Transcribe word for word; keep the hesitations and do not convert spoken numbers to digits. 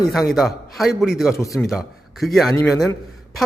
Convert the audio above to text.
이상이다, 하이브리드가 좋습니다. 그게 아니면은.